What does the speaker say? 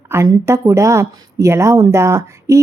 అంతా కూడా ఎలా ఉందా? ఈ